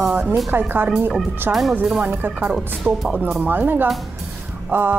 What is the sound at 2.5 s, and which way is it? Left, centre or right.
Speech, centre.